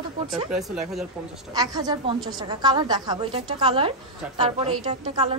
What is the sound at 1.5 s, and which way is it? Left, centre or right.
A woman's voice, centre.